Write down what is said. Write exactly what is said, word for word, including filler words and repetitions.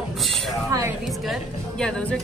Hi, are these good? Yeah, those are